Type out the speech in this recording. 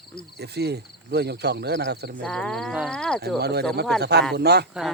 FC ด้วยยกช่องเด้อนะครับสำหรับ สา ให้หมอรวยได้มาเป็นสะพานบุญเนาะ ค่ะ